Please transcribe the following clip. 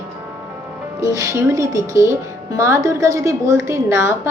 এই শিউলিদিকে মা দুর্গা যদি বলতে না।